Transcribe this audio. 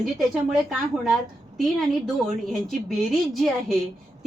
म्हणजे त्याच्यामुळे काय होणार? 3 आणि 2 यांची बेरीज जी आहे.